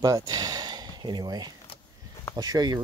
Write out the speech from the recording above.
But anyway, I'll show you.